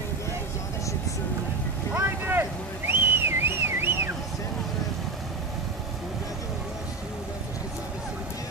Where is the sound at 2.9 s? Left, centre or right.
Right.